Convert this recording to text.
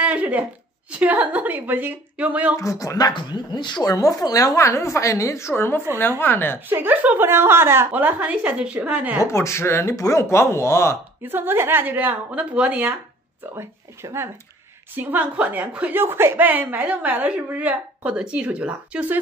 是的，学能力不行，有没用？滚蛋滚！你说什么风凉话？你发现你说什么风凉话呢？谁跟说风凉话的？我来喊你下去吃饭呢。我不吃，你不用管我。你从昨天那就这样，我能不管你啊？走呗，吃饭呗。新房扩年，亏就亏呗，买就买了，是不是？或者寄出去了，就随。